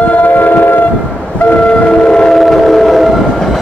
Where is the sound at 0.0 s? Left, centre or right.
Left.